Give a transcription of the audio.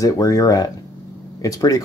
It where you're at. It's pretty